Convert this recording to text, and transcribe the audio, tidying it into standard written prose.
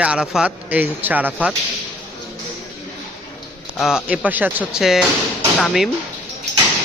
আরাফাত, এই হচ্ছে আরাফাত। এপাশে আছে হচ্ছে তামিম।